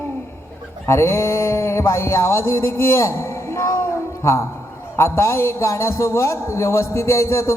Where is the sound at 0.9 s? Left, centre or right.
Left.